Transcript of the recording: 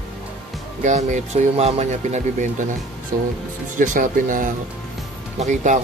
Gamit. So yung mama niya pinabibenta na. So it's just happy na nakita.